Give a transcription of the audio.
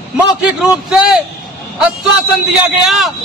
मौखिक रूप से आश्वासन दिया गया।